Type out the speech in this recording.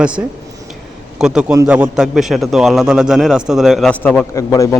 হয়েছে। কতক্ষণ যাবত থাকবে সেটা তো আল্লাহ তাআলা জানে। রাস্তা একবারে।